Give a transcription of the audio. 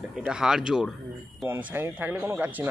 এটা হাড় জোড়। বনসাই থাকলে কোনো গাছ।